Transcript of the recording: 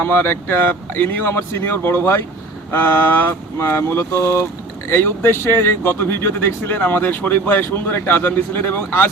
আমার একটা, ইনিও আমার সিনিয়র বড় ভাই। মূলত এই উদ্দেশ্যে গত ভিডিওতে দেখছিলেন আমাদের শরীফ ভাই সুন্দর একটা আজান দিয়েছিলেন এবং আজ।